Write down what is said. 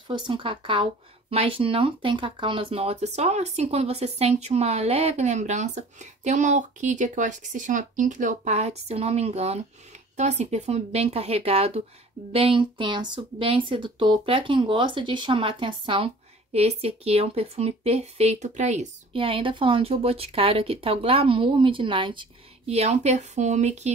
Fosse um cacau, mas não tem cacau nas notas, só assim quando você sente uma leve lembrança. Tem uma orquídea que eu acho que se chama Pink Leopard, se eu não me engano. Então, assim, perfume bem carregado, bem intenso, bem sedutor. Para quem gosta de chamar atenção, esse aqui é um perfume perfeito para isso. E ainda falando de O Boticário, aqui tá o Glamour Midnight. E é um perfume que